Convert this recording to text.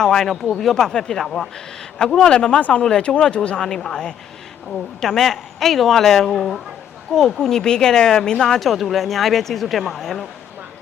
သွားရင်တော့ပိုပြီးတော့ perfect ဖြစ်တာပေါ့။အခုတော့လည်းမမဆောင်းတို့လည်းကြိုးတော့ကြိုးစားနေပါတယ်ဟိုဒါမဲ့အဲ့တုန်းကလည်းဟိုကိုကိုကူညီပေးခဲ့တဲ့မင်းသားကျော်သူလည်းအများကြီးပဲကျေးဇူးတင်ပါတယ်လို့။